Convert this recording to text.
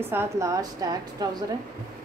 साथ large tagged trouser है।